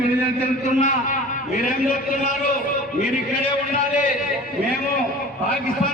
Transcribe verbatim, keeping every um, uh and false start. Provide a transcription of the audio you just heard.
తెలుపుతున్నా, మీరేం చెప్తున్నారు? మీరు ఇక్కడే ఉండాలి, మేము పాకిస్తాన్.